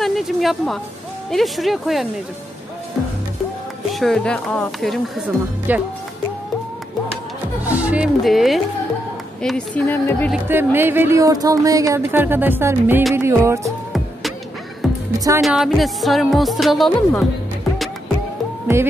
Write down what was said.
Anneciğim yapma. Elif şuraya koy anneciğim. Şöyle aferin kızıma. Gel. Şimdi Elif Sinem'le birlikte meyveli yoğurt almaya geldik arkadaşlar. Meyveli yoğurt. Bir tane abine sarı monster alalım mı? Meyve.